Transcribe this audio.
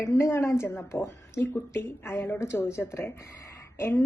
പെണ്ണ് കാണാൻ ചെന്നപ്പോൾ ഈ കുട്ടി അയാളോട് ചോദിച്ചത്രേ,